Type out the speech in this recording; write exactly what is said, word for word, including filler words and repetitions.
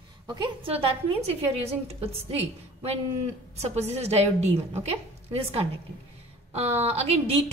Okay, so that means if you are using, see, when suppose this is diode D one, okay, this is conducting. Uh, again D two.